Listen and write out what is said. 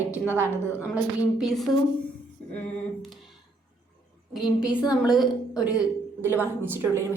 കഴിക്കുന്നതാണിത്. നമ്മൾ green peas നമ്മൾ ഒരു ഇതിൽ വാങ്ങിച്ചിട്ടുള്ളൂ.